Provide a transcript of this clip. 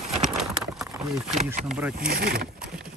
Я их, конечно, брать не буду.